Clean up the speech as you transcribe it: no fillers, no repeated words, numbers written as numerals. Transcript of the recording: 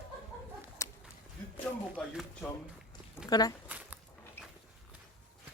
유점 볼까, 유점. 그래.